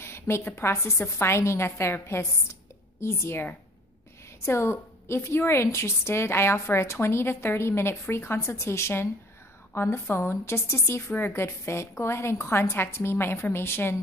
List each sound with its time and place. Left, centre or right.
0.0 s a woman's voice: left
4.5 s a woman's voice: left